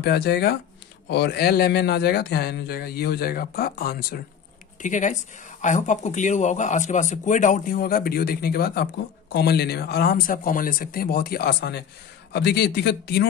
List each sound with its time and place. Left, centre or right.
0.0 s speech: left